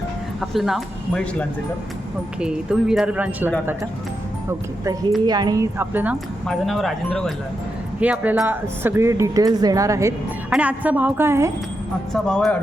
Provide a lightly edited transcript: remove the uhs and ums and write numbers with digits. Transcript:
आपलं नाव? महेश लांजेकर. ओके, तुम्ही विरार ब्रांचला असता का? ओके, तर हे आणि आपलं नाव? माझं नाव राजेंद्र वल्लाळ. हे आपल्याला सगळे डिटेल्स देणार आहेत. आणि आजचा भाव काय आहे? आजचा भाव आहे.